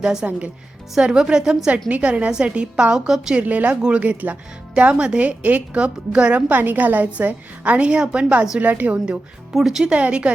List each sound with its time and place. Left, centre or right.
0.0 s a woman's voice: centre
0.3 s a woman's voice: right
0.9 s a woman's voice: centre
3.1 s a woman's voice: centre
3.4 s a woman's voice: right
6.5 s a woman's voice: right
9.6 s speech: centre
9.8 s a woman's voice: right